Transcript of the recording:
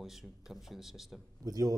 Boys who come through the system. With your